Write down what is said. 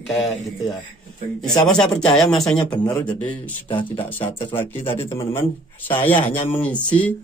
Kayak gitu ya. Insya Allah saya percaya masangnya benar, jadi sudah tidak saya tes lagi tadi teman-teman. Saya hanya mengisi.